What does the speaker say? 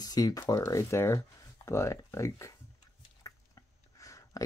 port right there, but like I